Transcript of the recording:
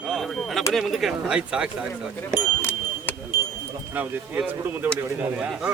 ಅಣ್ಣ ಬನ್ನಿ ಮುಂದಕ್ಕೆ. ಆಯ್ತು, ಸಾಕು ಸಾಕು ಸಾಕು. ಅಣ್ಣ, ಒಂದು ಎತ್ಬಿಟ್ಟು ಮುಂದೆ ಹೊಡಿ ಹೊಡಿತಾರೆ.